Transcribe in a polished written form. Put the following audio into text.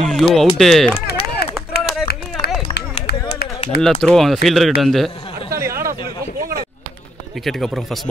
ஐயோ அவுட்டு. நல்ல த்ரோ அந்த ஃபீல்டர்கிட்ட வந்து. விக்கெட்டுக்கு அப்புறம் ஃபர்ஸ்ட்.